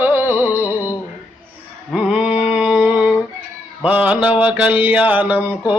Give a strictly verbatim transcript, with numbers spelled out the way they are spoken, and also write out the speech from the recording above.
మానవ కళ్యాణం.